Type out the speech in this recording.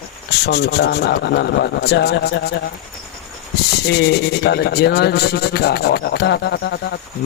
সন্তান, আপনার বাচ্চা, সে তার জেনারেল শিক্ষা অর্থাৎ।